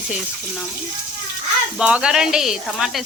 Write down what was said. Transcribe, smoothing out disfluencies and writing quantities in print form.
చేసుకున్నాము. బాగారండి టమాటా.